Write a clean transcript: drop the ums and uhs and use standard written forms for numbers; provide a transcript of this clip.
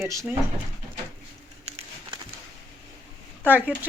Так, гірчичний.